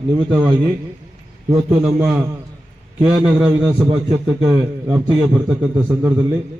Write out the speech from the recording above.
ನಿಮಿತ್ತವಾಗಿ ಇವತ್ತು ನಮ್ಮ ಕೆಆರ್ ನಗರ ವಿಧಾನಸಭಾ ಕ್ಷೇತ್ರಕ್ಕೆ ವ್ಯಾಪ್ತಿಗೆ ಬರ್ತಕ್ಕಂಥ ಸಂದರ್ಭದಲ್ಲಿ.